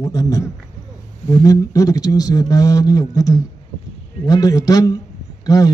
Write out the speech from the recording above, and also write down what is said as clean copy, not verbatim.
Waɗannan domin ɗaya daga cikinsu ya ma ya niyyar gudu, wanda idan.